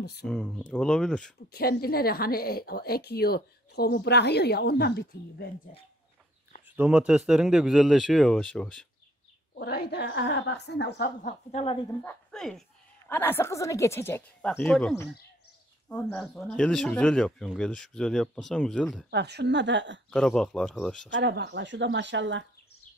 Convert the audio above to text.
Musun? Olabilir. Bu kendileri hani ekiyor, tohumu bırakıyor ya, ondan bitiyor bence. Şu domateslerin de güzelleşiyor yavaş yavaş. Orayı da aha baksana ufak ufak fidaladıydım bak buyur. Anası kızını geçecek. Bak gördün İyi bak. mü? Ondan sonra şunla da- Gelişi güzel yapıyorsun. Gelişi güzel yapmasan güzel de. Bak şunla da Karabaklı arkadaşlar. Karabakla şu da maşallah.